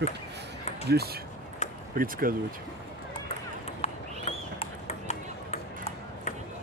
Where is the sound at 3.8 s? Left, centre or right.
Left.